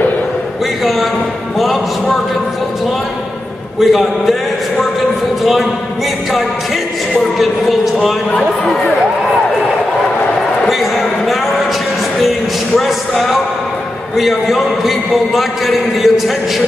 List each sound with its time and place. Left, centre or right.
3.8 s a man's voice: centre
5.4 s a man's voice: centre
7.3 s a man's voice: centre
10.7 s a sound: centre
12.7 s a man's voice: centre